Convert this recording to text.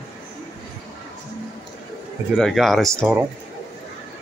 هادو راه كاع restaurant.